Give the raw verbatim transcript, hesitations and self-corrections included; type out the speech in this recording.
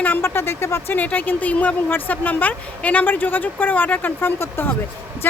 নাম্বারটা দেখতে পাচ্ছেন, এটাই কিন্তু ইমো এবং হোয়াটসঅ্যাপ নাম্বার। এই নাম্বারে যোগাযোগ করে অর্ডার কনফার্ম করতে হবে।